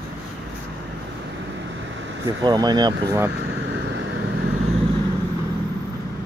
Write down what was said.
Тия хора май няма познати.